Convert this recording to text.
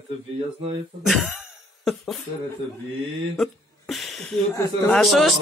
Тобі, я знаю. Це не тобі. А що ж?